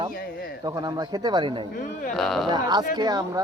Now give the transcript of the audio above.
তখন আমরা খেতে পারি নাই। তবে আজকে আমরা।